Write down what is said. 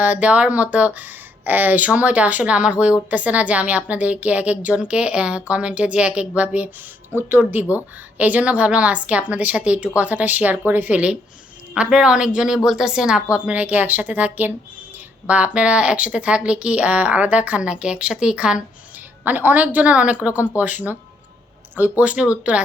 দেওয়ার মতো সময়টা আসলে আমার হয়ে উঠতেছে না যে আমি আপনাদেরকে এক একজনকে কমেন্টে যে এক একভাবে উত্তর দিব। এই জন্য ভাবলাম আজকে আপনাদের সাথে একটু কথাটা শেয়ার করে ফেলি। আপনারা অনেকজনই বলতেছেন, আপু আপনারা কি একসাথে থাকেন, বা আপনারা একসাথে থাকলে কি আলাদা খান নাকি একসাথেই খান? মানে অনেকজনের অনেক রকম প্রশ্ন। ওই প্রশ্নের উত্তর।